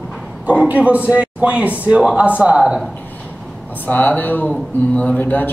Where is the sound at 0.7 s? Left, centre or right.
Right.